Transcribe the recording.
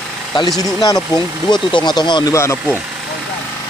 Tali sudutna, Ompung, dua tu tonga-tonga on ibana, Ompung.